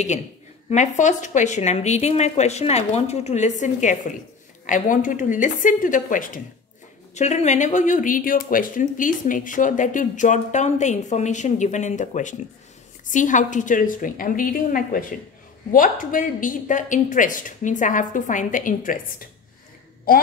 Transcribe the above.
Begin. My first question, I'm reading my question. I want you to listen carefully. I want you to listen to the question. Children, whenever you read your question, please make sure that you jot down the information given in the question. See how teacher is doing. I'm reading my question. What will be the interest? Means I have to find the interest.